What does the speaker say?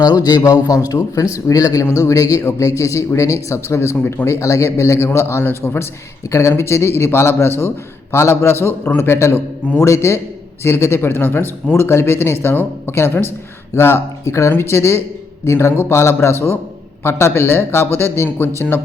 జై బాబు forms 2. Friends, వీడియోలోకి వెళ్ళే ముందు వీడియోకి ఒక లైక్ చేసి వీడియోని సబ్స్క్రైబ్ చేసుకుని పెట్టుకోండి. అలాగే బెల్ ఐకాన్ కూడా ఆన్ ఉంచుకోండి. ఫ్రెండ్స్, ఇక్కడ కనిపించేది ఇది పాలబ్రాసు. పాలబ్రాసు 2 పెట్టెలు, మూడైతే సేల్కి అయితే పెడుతున్నాను ఫ్రెండ్స్. మూడు కలిపి అయితేనే ఇస్తాను, ఓకేనా ఫ్రెండ్స్. ఇక ఇక్కడ కనిపించేది దీని రంగు పాలబ్రాసు, పట్టా పిల్లే. కాకపోతే దీనికి కొంచెం చిన్న